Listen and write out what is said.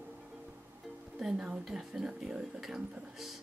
They're now definitely over campus.